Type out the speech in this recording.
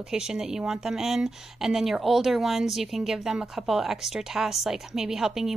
Location that you want them in. And then your older ones, you can give them a couple extra tasks, like maybe helping you